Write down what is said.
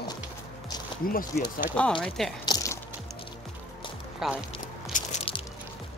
You must be a psycho. Oh, right there. Probably.